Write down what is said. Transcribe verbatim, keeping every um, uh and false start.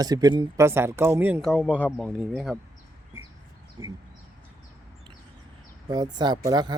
สิเป็นปราสาทเก่าเมืองเก่าบ่ครับหม้องนี้ไหมครับ ปราสาทปรักหัก